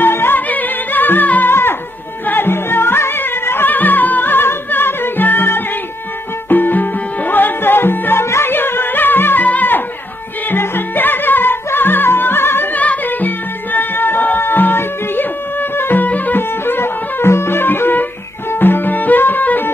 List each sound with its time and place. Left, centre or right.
0.0 s music: left
1.5 s dog: left
2.2 s music: left
12.7 s music: left